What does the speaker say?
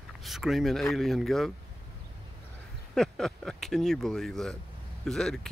Screaming alien goat. Can you believe that? Is that a